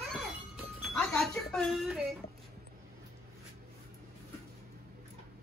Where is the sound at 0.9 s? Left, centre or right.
Centre.